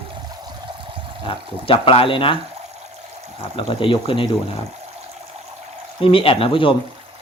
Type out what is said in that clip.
ครับผมจับปลายเลยนะครับแล้วก็จะยกขึ้นให้ดูนะครับ ไม่มีแอดนะผู้ชม